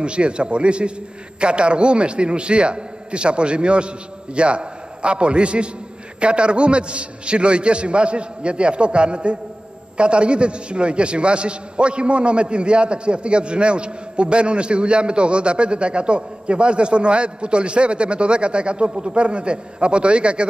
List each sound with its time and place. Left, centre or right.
0.0 s a man's voice: right